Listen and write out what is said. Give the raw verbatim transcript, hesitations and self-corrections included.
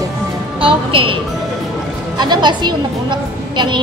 Oke, ada nggak sih unek-unek yang